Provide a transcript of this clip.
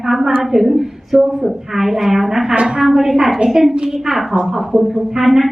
คะมาถึงช่วงสุดท้ายแล้วนะคะ ทางบริษัท HNG ค่ะ ขอขอบคุณทุกท่านนะคะ